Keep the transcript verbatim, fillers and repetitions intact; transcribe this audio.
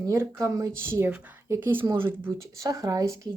Семірка мечів. Якісь можуть бути шахрайські.